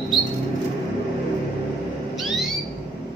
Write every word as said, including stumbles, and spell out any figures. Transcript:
(no speech)